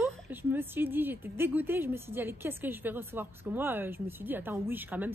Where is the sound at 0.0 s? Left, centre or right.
Centre.